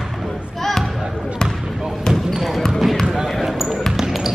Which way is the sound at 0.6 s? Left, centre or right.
Centre.